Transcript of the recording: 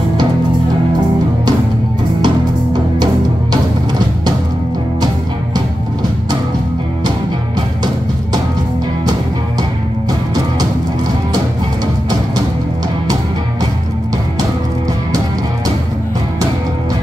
(no speech)